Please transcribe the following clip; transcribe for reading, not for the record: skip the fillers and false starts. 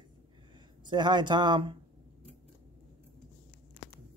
Say hi, Tom.